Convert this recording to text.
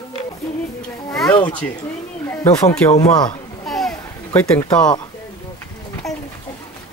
Hello ci. No phone kiho maw? Koi teng tawh?